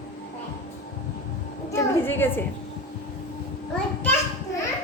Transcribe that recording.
এটা ভিজে গেছে।